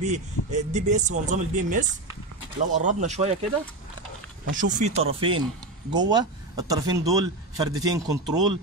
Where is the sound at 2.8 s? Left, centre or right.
Centre.